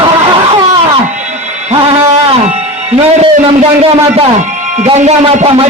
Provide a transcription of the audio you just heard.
ನೋಡ್ರಿ ನಮ್ ಗಂಗಾ ಮಾತಾ, ಗಂಗಾ ಮಾತಾ.